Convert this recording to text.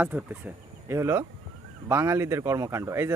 মাছ ধরতেছে। এ হলো বাঙালিদের কর্মকাণ্ড। এই যে।